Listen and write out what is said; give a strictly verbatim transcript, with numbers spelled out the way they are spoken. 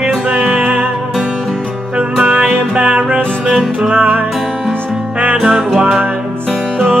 In there, and my embarrassment blinds and unwinds.